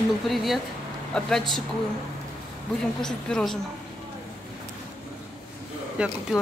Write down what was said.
Ну привет, опять шикуем. Будем кушать пирожное. Я купила.